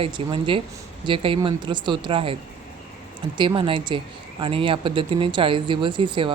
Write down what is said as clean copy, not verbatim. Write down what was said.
म्हणजे जे काही मंत्रस्तोत्र आहेत ते म्हणायचे आणि या पद्धतीने 40 दिवस ही सेवा.